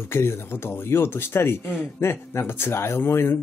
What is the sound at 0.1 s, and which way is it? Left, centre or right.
Speech, left.